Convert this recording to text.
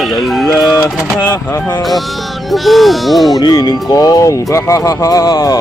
ลาลาฮ่าฮ่าฮ่าฮ่าโอ้โหนี่หนึ่งกองฮ่าฮ่าฮ่าฮ่า